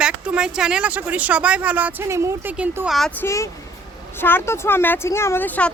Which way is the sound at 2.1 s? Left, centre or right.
Right.